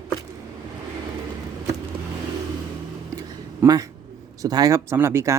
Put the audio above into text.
มา สุดท้ายครับสำหรับฎีกา